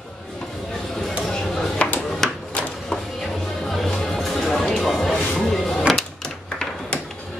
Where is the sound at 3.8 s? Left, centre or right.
Centre.